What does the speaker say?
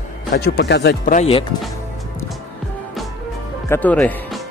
Хочу показать проект, который